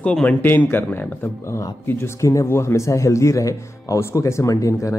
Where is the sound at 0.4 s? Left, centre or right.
Left.